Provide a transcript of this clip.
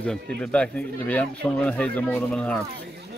They'll be back, they'll be some of them heads and more of them in hearts.